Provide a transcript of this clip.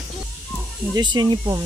Здесь я не помню.